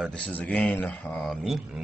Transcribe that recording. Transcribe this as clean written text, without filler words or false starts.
This is again me.